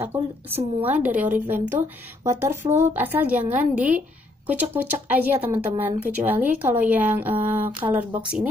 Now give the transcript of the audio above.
Aku semua dari Oriflame tuh waterproof, asal jangan di kucek-kucek aja teman-teman. Kecuali kalau yang color box ini.